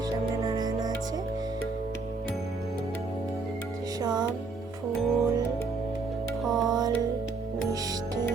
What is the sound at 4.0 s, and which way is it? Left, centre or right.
Music, centre.